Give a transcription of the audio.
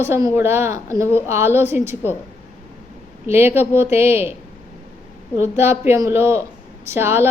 కోసం కూడా నువ్వు ఆలోచించుకో. లేకపోతే వృద్ధాప్యంలో చాలా.